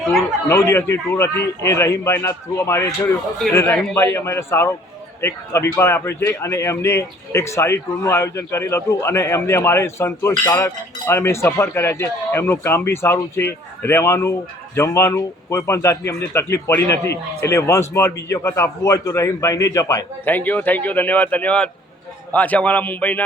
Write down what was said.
Tour 9 દિવસની tour હતી, એ રહીમભાઈના through અમારે થયું એટલે રહીમભાઈ અમારે સારો એક અભિપ્રાય આપ્યો છે અને એમને એક સારી ટૂરનું આયોજન કરેલ હતું અને એમને અમારે સંતોષકારક અને અમે સફર કર્યા છે. એમનું કામ બી સારું છે, રહેવાનું, જમવાનું, કોઈ પણ જાતની અમને તકલીફ પડી નથી. એટલે વન્સ મોર બીજી વખત આપવું હોય તો રહીમભાઈને જ અપાય. Thank you, thank you, ધન્યવાદ, ધન્યવાદ. આ છે અમારા મુંબઈના.